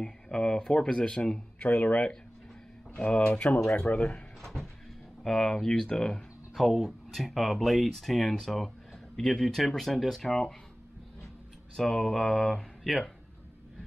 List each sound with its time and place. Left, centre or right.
0.0 s speech: centre
4.4 s music: centre
5.2 s speech: centre
11.7 s speech: centre